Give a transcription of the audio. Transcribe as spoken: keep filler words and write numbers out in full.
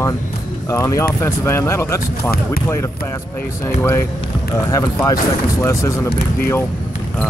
On, uh, on the offensive end, that'll, that's fine. We played a fast pace anyway. Uh, having five seconds less isn't a big deal. Uh,